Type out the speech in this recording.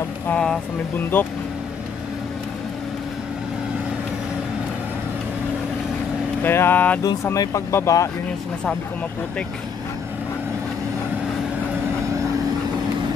Sa may bundok. Kaya dun sa may pagbaba, yun yung sinasabi ko maputik.